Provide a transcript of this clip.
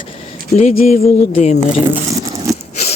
Лідії Володимирівні.